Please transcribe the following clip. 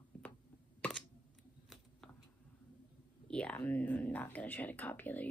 Yeah, I'm not gonna try to copy other